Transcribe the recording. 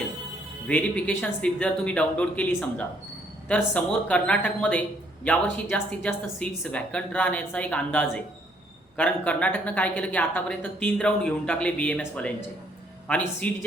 Verification slip जर तुम्ही download केली समजा, तर समोर कर्नाटकमध्ये यावर्षी जास्तीत जास्त सीट्स व्हॅकंट राहण्याचा एक अंदाज आहे. कारण कर्नाटकनं काय केलं की आतापर्यंत तीन राऊंड घेऊन टाकले BMSवाल्यांचे आणि सीट.